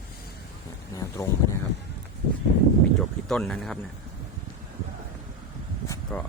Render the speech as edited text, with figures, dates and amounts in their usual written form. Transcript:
แนวตรงไปเนี่ยครับ ไปจบที่ต้นนั้นนะครับเนี่ย ก็